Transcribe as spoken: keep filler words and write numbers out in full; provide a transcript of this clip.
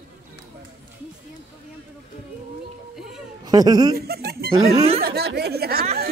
Me siento bien, pero quiero dormir.